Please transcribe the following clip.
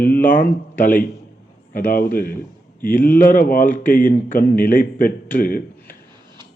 எல்லாந் தலை, அதாவது இல்லற வாழ்க்கையின் கண் நிலை பெற்று.